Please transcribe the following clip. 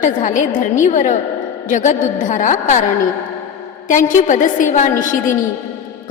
झाले धरणीवर जगदुद्धारा कारणे. त्यांची पदसेवा निशिदिनी.